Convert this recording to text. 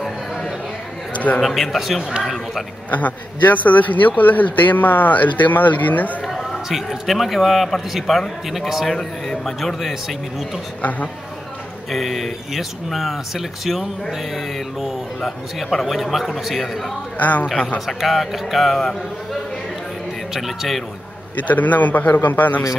En ambientación como es el botánico. Ajá. ¿Ya se definió cuál es el tema del Guinness? Sí, el tema que va a participar tiene que ser mayor de 6 minutos. Ajá. Y es una selección de las músicas paraguayas más conocidas del arte. Ah, Cabeza Sacá, Cascada, Tren Lechero. Y termina con Pájaro Campana,